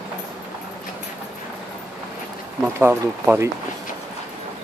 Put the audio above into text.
مطار de Paris.